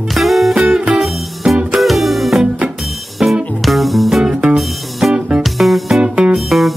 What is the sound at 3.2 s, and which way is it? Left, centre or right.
Music, centre.